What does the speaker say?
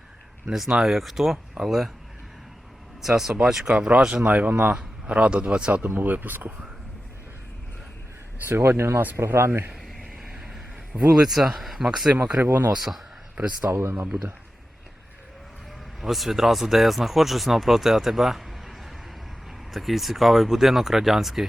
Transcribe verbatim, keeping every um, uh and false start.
Не знаю, як хто, але ця собачка вражена і вона рада двадцятому випуску. Сьогодні у нас в програмі вулиця Максима Кривоноса представлена буде. Ось відразу, де я знаходжусь, навпроти А Т Б. Такий цікавий будинок радянський.